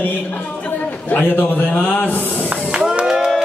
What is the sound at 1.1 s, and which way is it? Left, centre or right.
Speech, left.